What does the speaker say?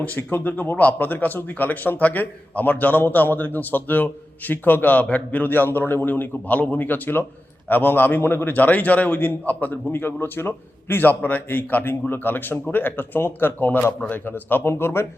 শিক্ষকদেরকে বলবো, আপনাদের কাছে যদি কালেকশন থাকে, আমার জানা মতে আমাদের একজন শ্রদ্ধেয় শিক্ষক ভ্যাট বিরোধী আন্দোলনে উনি খুব ভালো ভূমিকা ছিল, এবং আমি মনে করি যারাই যারাই ওই দিন আপনাদের ভূমিকাগুলো ছিল, প্লিজ আপনারা এই কাটিংগুলো কালেকশন করে একটা চমৎকার কর্নার আপনারা এখানে স্থাপন করবেন।